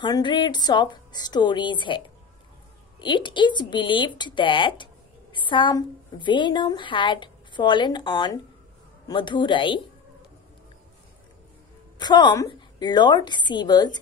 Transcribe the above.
Hundreds of stories है। It is believed that some venom had fallen on Madurai from Lord Shiva's.